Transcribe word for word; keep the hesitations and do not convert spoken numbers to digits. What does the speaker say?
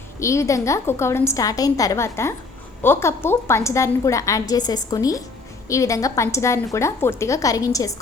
ఈ విధంగా కుక్ అవ్వడం స్టార్ట్ అయిన తర్వాత ఓ కప్పు పంచదారను కూడా యాడ్ చేసేసుకుని ఈ విధంగా పంచదారను కూడా పూర్తిగా కరిగించేసుకో.